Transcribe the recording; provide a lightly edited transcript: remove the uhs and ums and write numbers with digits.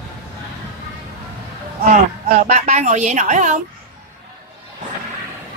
Ba ngồi dậy nổi không?